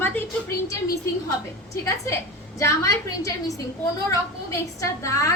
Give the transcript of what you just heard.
জামাতে একটু প্রিন্টের মিসিং হবে, ঠিক আছে? জামায় প্রিন্টের মিসিং, কোনো রকম এক্সট্রা দাগ।